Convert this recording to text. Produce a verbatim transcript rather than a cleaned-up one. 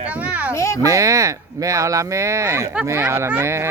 แม่แม่เอาละแม่ แม่เอาละแม่